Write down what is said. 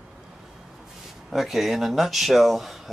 Okay, in a nutshell,